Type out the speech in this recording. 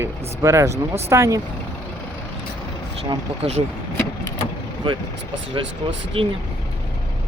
В збереженому стані. Ще вам покажу вид з пасажирського сидіння.